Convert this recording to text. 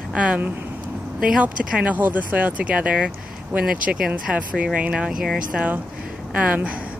They help to kind of hold the soil together when the chickens have free reign out here. So.